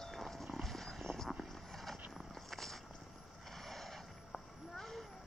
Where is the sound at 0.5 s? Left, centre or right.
Centre.